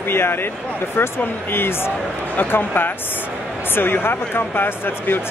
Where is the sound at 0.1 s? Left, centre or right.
Left.